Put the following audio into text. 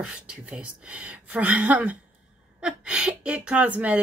Too Faced, from It Cosmetics.